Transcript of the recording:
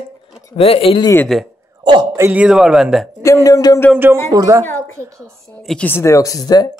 Ve 57. Oh, 57 var bende. Cım cım cım cım cım burada. Yok ikisi. İkisi de yok sizde.